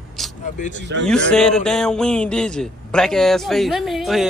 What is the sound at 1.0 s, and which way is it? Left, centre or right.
A man's voice, centre.